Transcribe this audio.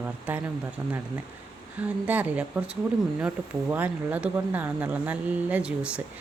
വർത്താനവും പറഞ്ഞ് നടന്ന്. എന്താ അറിയില്ല, കുറച്ചും കൂടി മുന്നോട്ട് പോകാനുള്ളത് കൊണ്ടാണെന്നുള്ള നല്ല ജ്യൂസ്.